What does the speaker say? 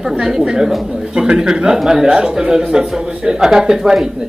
Уже волнует. Пока никогда? Мандраж ты должен быть. А как ты творить?